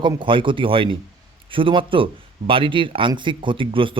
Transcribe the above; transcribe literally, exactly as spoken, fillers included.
রকম ক্ষয়ক্ষতি হয়নি, শুধুমাত্র বাড়িটির আংশিক ক্ষতিগ্রস্ত।